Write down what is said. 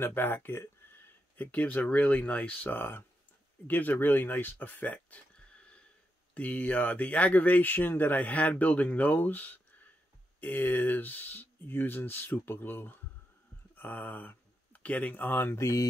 The back, it gives a really nice effect. The aggravation that I had building those is using super glue, getting on the